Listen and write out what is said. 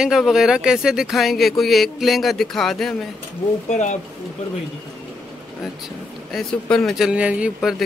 लहंगा वगैरह कैसे दिखाएंगे? कोई एक लहंगा दिखा दें हमें। वो ऊपर, आप ऊपर वही दिखाएंगे। अच्छा, तो ऐसे ऊपर में चलने ये ऊपर।